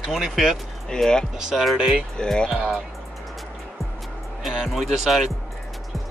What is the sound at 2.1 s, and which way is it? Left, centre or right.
Speech, centre.